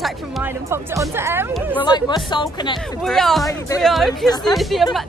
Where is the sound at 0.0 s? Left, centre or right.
Centre.